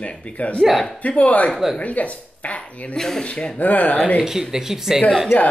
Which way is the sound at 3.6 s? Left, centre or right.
Left.